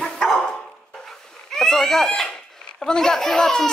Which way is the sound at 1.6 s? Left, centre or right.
Centre.